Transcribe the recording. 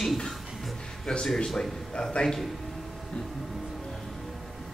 No, seriously, thank you.